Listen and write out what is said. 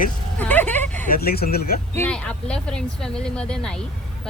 यातलं की समजेल का? नाही, आपल्या फ्रेंड्स फॅमिलीमध्ये नाही.